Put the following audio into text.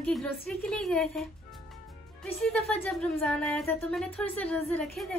की ग्रोसरी के लिए गए थे। पिछली दफ़ा जब रमज़ान आया था तो मैंने थोड़े से रोज़े रखे थे।